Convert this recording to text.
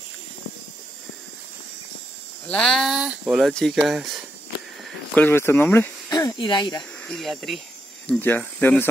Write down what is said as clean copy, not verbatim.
Hola. Hola, chicas. ¿Cuál es vuestro nombre? Idaira y Beatriz. Ya. ¿De dónde son?